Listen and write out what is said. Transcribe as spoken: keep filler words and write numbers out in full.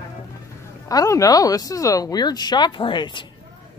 I don't know. This is a weird ShopRite.